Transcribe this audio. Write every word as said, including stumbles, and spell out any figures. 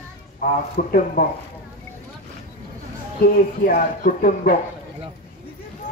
ఆ కుటుంబం కేసీఆర్ కుటుంబం.